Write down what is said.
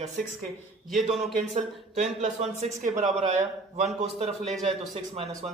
6 के। ये दोनों कैंसिल, तो n plus 1 6 के बराबर आया, 1 को उस तरफ ले जाए तो 6 माइनस 1।